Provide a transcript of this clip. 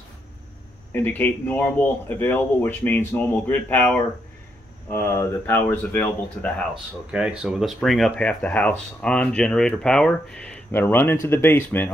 Indicate normal available, which means normal grid power. The power is available to the house. Okay, so let's bring up half the house on generator power. I'm going to run into the basement.